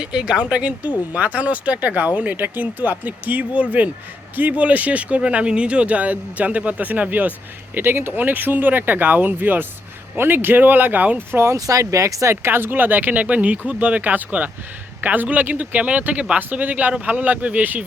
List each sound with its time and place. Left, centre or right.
0.0 s speech: centre
7.8 s speech: right
11.3 s speech: right
11.5 s speech: right